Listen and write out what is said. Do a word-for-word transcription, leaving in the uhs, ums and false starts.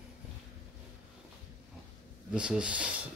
This is.